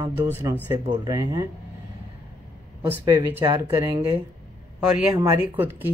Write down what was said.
दूसरों से बोल रहे हैं, उस पर विचार करेंगे। और ये हमारी खुद की।